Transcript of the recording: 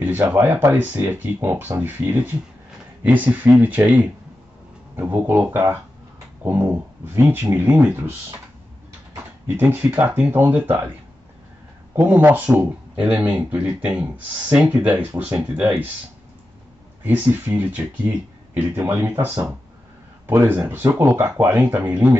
Ele já vai aparecer aqui com a opção de fillet. Esse fillet aí, eu vou colocar como 20 milímetros. E tem que ficar atento a um detalhe. Como o nosso elemento ele tem 110 por 110, esse fillet aqui ele tem uma limitação. Por exemplo, se eu colocar 40 mm,